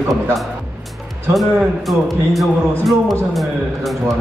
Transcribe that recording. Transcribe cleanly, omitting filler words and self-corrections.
겁니다. 저는 또 개인적으로 슬로우 모션을 가장 좋아하는.